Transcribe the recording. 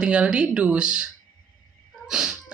Tinggal didus.